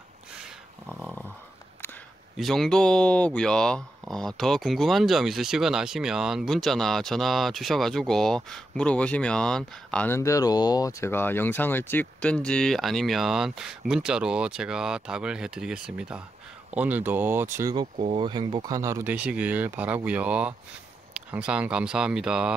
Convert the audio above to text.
이 정도고요. 더 궁금한 점 있으시거나 하시면 문자나 전화 주셔가지고 물어보시면 아는 대로 제가 영상을 찍든지 아니면 문자로 제가 답을 해드리겠습니다. 오늘도 즐겁고 행복한 하루 되시길 바라고요. 항상 감사합니다.